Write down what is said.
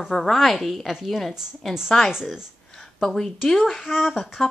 Variety of units and sizes, but we do have a couple.